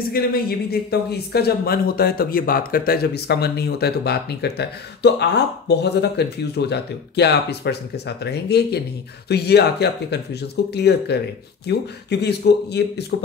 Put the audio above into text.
इसके लिए मैं ये भी देखता हूँ कि इसका जब मन होता है तब ये बात करता है, जब इसका मन नहीं होता है तो बात नहीं करता है। तो आप बहुत ज़्यादा कंफ्यूज हो जाते हो, क्या आप इस पर्सन के साथ रहेंगे कि नहीं। तो ये आके आपके कंफ्यूजन को क्लियर कर रहे हैं। क्यों? क्योंकि इसको